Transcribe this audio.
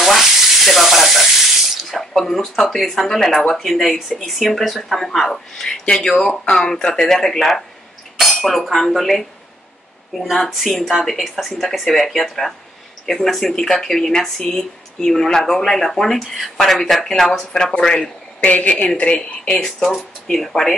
Agua se va para atrás. O sea, cuando uno está utilizándola, el agua tiende a irse y siempre eso está mojado. Ya yo traté de arreglar colocándole una cinta, de esta cinta que se ve aquí atrás, que es una cintica que viene así y uno la dobla y la pone para evitar que el agua se fuera por el pegue entre esto y la pared.